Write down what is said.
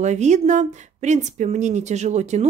Видно. В принципе, мне не тяжело тянуть.